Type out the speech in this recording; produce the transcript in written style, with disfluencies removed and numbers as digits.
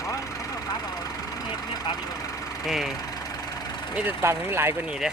มีแต่ปรับให้มันหลายกว่านี้เด้